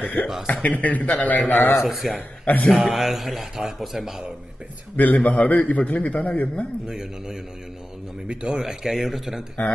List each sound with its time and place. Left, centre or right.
0.0 s speech: left
1.9 s a man's voice: centre
4.9 s a man's voice: left
6.9 s a man's voice: centre